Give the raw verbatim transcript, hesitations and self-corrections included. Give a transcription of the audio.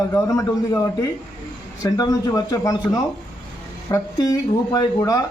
Government ఉంది కాబట్టి centre నుంచి వచ్చే ఫండ్స్ను ప్రతి రూపాయి కూడా.